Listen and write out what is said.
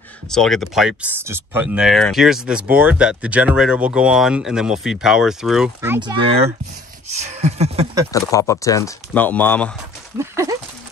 So I'll get the pipes just put in there. And here's this board that the generator will go on, and then we'll feed power through into there. Got the pop-up tent, Mountain Mama.